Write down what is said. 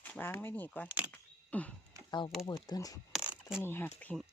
วางไว้นี่ก่อน เอาบ่เบิดตัวนี้ ตัวนี้หักถิ่ม